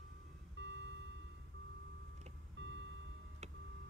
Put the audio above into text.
(no speech)